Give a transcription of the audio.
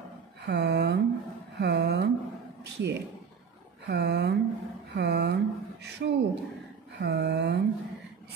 横横撇，横横竖横。